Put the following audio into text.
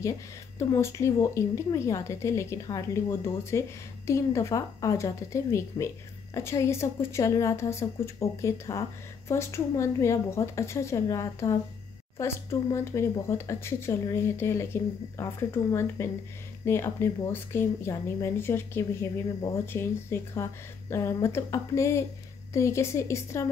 है। तो मोस्टली वो इवनिंग में ही आते थे, लेकिन हार्डली वो 2 से 3 दफ़ा आ जाते थे वीक में। अच्छा, ये सब कुछ चल रहा था, सब कुछ ओके था। फर्स्ट 2 मंथ मेरा बहुत अच्छा चल रहा था। फर्स्ट 2 मंथ मेरे बहुत अच्छे चल रहे थे, लेकिन आफ्टर 2 मंथ मैंने अपने बॉस के यानी मैनेजर के बिहेवियर में बहुत चेंज देखा। मतलब अपने तरीके से इस तरह।